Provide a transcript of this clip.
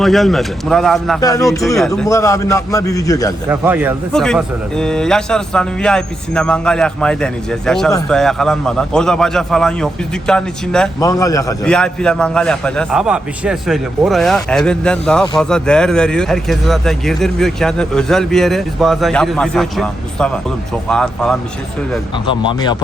Gelmedi. Murat abinin aklına Ben bir video oturuyordum. geldi. Murat abinin aklına bir video geldi. Sefa geldi. Bugün Sefa söyledi. Yaşar Usta'nın VIP'sinde mangal yakmayı deneyeceğiz. Yaşar Usta'ya yakalanmadan. Orada baca falan yok. Biz dükkanın içinde Mangal yakacağız. VIP ile mangal yapacağız. Ama bir şey söyleyeyim. Oraya evinden daha fazla değer veriyor. Herkesi zaten girdirmiyor. Kendi özel bir yere. Biz bazen giriyoruz video için. Yapmasak mı lan Mustafa? Oğlum çok ağır falan bir şey söyledim. Kanka mami yapar.